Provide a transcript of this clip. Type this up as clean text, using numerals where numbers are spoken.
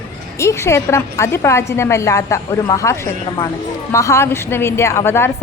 ഈ ക്ഷേത്രം അതിപ്രാചീനമല്ലാത്ത ഒരു മഹാക്ഷേത്രമാണ്. മഹാവിഷ്ണുവിന്റെ അവതാര.